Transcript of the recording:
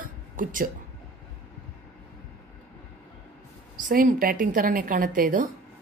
ಕುಚ್ಚು same tatting ಥರನೇ ಕಾಣುತ್ತೆ ಇದು.